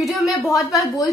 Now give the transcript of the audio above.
Video में बहुत बार बोल।